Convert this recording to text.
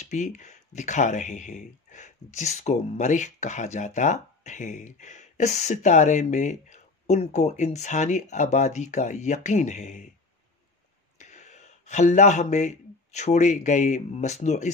दिखा रहे हैं, जिसको मरीख कहा जाता है। इस सितारे में उनको इंसानी आबादी का यकीन है। खल्लाह में छोड़े गए मसनूई।